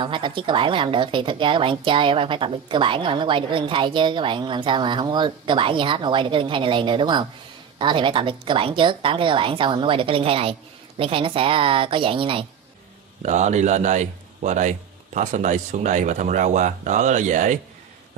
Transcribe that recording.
Phải tập chiếc cơ bản mới làm được. Thì thực ra các bạn chơi các bạn phải tập được cơ bản các bạn mới quay được cái linkage chứ các bạn làm sao mà không có cơ bản gì hết mà quay được cái linkage này liền được, đúng không? Đó thì phải tập được cơ bản trước, 8 cái cơ bản xong rồi mới quay được cái linkage này. Linkage nó sẽ có dạng như này. Đó, đi lên đây, qua đây, pass lên đây, xuống đây và thăm ra qua. Đó, rất là dễ.